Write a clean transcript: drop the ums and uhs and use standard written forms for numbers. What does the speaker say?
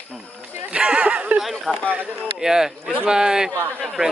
Yeah, it's my friend.